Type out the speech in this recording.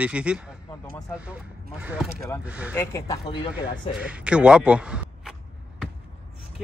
Difícil. Cuanto más alto, más te vas hacia adelante. Es que está jodido quedarse, ¿eh? Qué guapo.